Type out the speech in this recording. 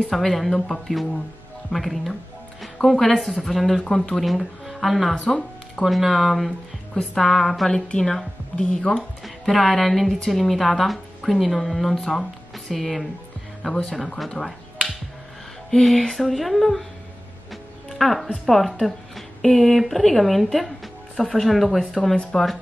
Mi sto vedendo un po' più magrina. Comunque adesso sto facendo il contouring al naso con questa palettina di Kiko, però era in edizione limitata, quindi non so se la possiate ancora trovare. E stavo dicendo? Ah, sport. E praticamente sto facendo questo come sport.